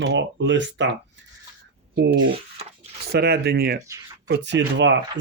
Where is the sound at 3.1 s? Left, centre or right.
Right.